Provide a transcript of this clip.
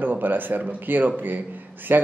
Para hacerlo. Quiero que se haga.